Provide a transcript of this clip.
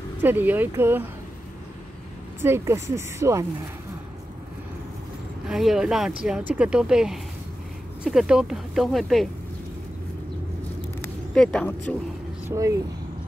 这里有一颗，这个是蒜啊，还有辣椒，这个都会被挡住，所以。